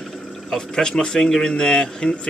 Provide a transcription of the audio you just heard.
I've pressed my finger in there,